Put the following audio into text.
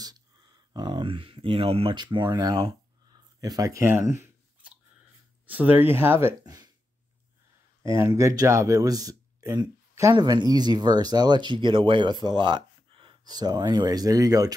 You know, much more now if I can. So there you have it. And good job. It was kind of an easy verse. I let you get away with a lot. So anyways, there you go.